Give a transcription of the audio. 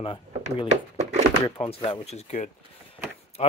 Going to really grip onto that, which is good. I